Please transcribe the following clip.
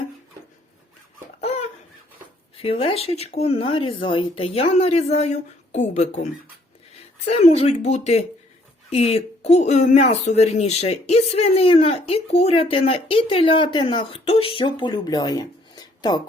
А філешечку нарізаєте. Я нарізаю кубиком. Це можуть бути і м'ясо, верніше, і свинина, і курятина, і телятина, хто що полюбляє. Так.